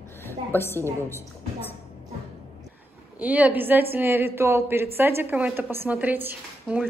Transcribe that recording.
В бассейне будем сегодня купаться. И обязательный ритуал перед садиком — это посмотреть мультик.